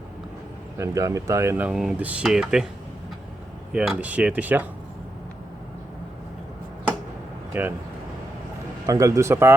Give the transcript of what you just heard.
Yan, gamit tayo ng 17. Yan, 17 siya. Yan. Tanggal doon sa taas.